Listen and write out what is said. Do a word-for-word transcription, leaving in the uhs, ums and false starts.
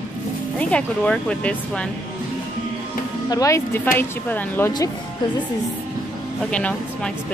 I think I could work with this one. But why is Defy cheaper than Logic? Because this is... Okay, no, it's more expensive.